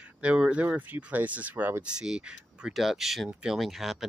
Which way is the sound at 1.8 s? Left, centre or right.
Centre.